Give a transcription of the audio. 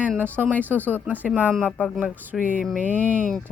So may susuot na si mama pag nag-swimming.